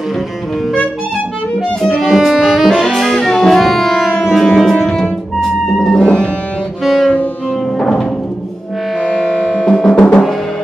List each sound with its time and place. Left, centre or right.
2.0 s saxophone: centre
3.6 s music: centre
6.8 s saxophone: centre
7.8 s music: centre
9.1 s music: centre
9.5 s music: centre